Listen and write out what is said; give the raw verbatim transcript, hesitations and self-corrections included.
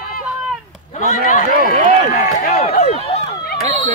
Come on, Matt, go. Go, Matt, go. That's it.